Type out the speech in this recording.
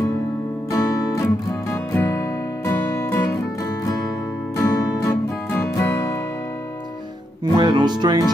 Where no stranger.